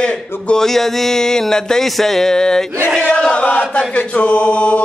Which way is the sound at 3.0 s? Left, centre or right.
Left.